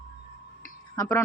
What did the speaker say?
அப்புறம்.